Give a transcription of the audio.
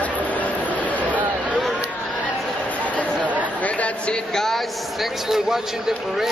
Okay, that's it, guys. Thanks for watching the parade.